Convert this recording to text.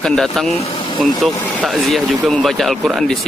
Akan datang untuk takziah juga membaca Al-Quran di sini.